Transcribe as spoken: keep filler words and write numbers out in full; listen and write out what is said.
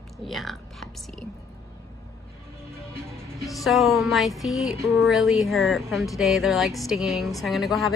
Yeah, Pepsi. So my feet really hurt from today. They're like stinging. So I'm gonna go have